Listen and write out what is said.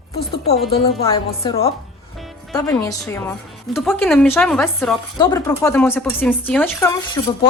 Поступово доливаємо сироп та вимішуємо, допоки не вмішаємо весь сироп. Добре проходимося по всім стіночкам, щоб